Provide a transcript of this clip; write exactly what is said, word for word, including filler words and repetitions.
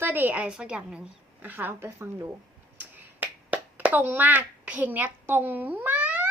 Day อะไรสักอย่างหนึ่งนะคะลองไปฟังดู ตรงมาก เพลงเนี้ยตรงมา